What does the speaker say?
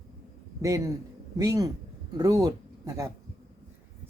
เด่นวิ่งรูดนะครับ